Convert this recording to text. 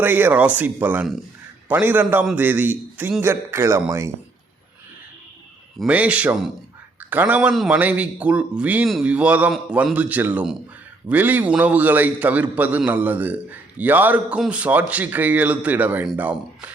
இன்றைய ராசி பலன் 12ஆம் தேதி திங்கட்கிழமை. மேஷம், கணவன் மனைவிக்குள் வீண் விவாதம் வந்து செல்லும். வெளி உணவுகளை தவிர்ப்பது நல்லது. யாருக்கும் சாட்சி கையெழுத்து இட வேண்டாம்.